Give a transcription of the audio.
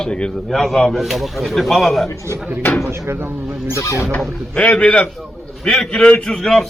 Yaz abi. Gitti palada. Başka yerden millet yerine balık Evet beyler. 1 kilo 300 gram.